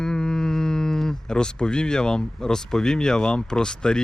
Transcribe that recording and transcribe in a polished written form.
Розповім я вам про старі.